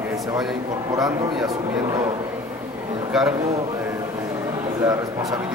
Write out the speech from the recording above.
Que se vaya incorporando y asumiendo el cargo y la responsabilidad.